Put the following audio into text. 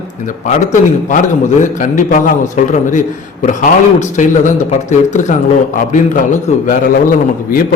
இந்த படத்தை நீங்கள் பார்க்கும்போது கண்டிப்பாக அவங்க சொல்கிற மாதிரி ஒரு ஹாலிவுட் ஸ்டைலில் தான் இந்த படத்தை எடுத்திருக்காங்களோ அப்படின்ற அளவுக்கு வேற லெவலில் நமக்கு வியப்ப.